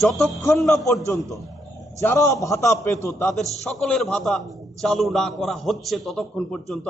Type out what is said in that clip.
যতক্ষণ না পর্যন্ত যারা ভাতা পেত তাদের সকলের ভাতা চালু না করা হচ্ছে, ততক্ষণ পর্যন্ত।